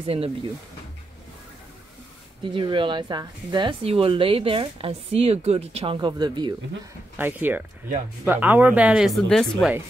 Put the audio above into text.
In the view. Did you realize that? This, you will lay there and see a good chunk of the view, like here. Yeah. But our bed is this way.